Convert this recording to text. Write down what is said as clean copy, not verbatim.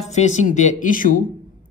Facing their issue.